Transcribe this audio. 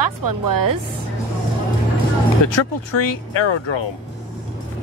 Last one was the Triple Tree Aerodrome.